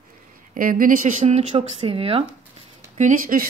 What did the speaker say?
Güneş ışınını çok seviyor. Güneş ışını.